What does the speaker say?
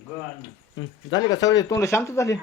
झाले का सगळे तोंड शांत झाले?